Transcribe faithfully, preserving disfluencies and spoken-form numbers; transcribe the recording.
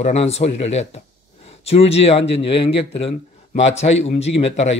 요란한 소리를 냈다. 줄지어 앉은 여행객들은 마차의 움직임에 따라.